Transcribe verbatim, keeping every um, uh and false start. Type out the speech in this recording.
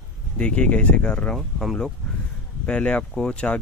देखिए कैसे कर रहा हूँ हम लोग। पहले आपको चाबी।